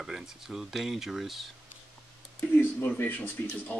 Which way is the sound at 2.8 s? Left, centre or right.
Left.